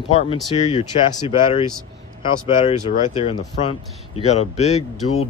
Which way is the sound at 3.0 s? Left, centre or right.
Left.